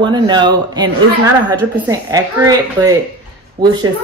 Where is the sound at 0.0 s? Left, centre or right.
Centre.